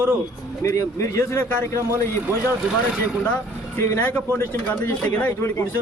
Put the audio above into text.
మీరు చేసుకునే కార్యక్రమంలో ఈ భోజనాలు దుబారా చేయకుండా శ్రీ వినాయక ఫౌండేషన్ అందజేస్తే కన్నా ఇటువంటి గుడిసె.